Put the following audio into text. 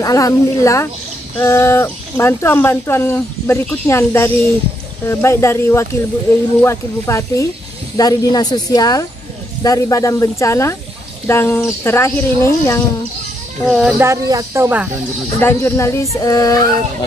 Alhamdulillah, bantuan-bantuan berikutnya dari baik dari Ibu Wakil Bupati, dari Dinas Sosial, dari Badan Bencana, dan terakhir ini yang dari Aktoba dan jurnalis.